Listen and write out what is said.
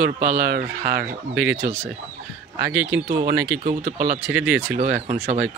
পালার হার বেড়ে চলছে। আগে কিন্তু অনেকে কবুতর পালা ছেড়ে দিয়েছিল, এখন সবাই।